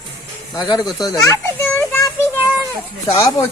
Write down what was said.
నా కాడికి వస్తుంది చేప.